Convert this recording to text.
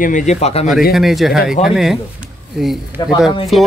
আর এখানে এই যে, হ্যাঁ, এখানে এই এটা ফ্লোর।